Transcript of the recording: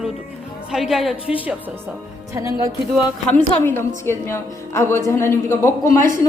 살게 하여 주시옵소서. 찬양과 기도와 감사함이 넘치게 되며 아버지 하나님, 우리가 먹고 마시는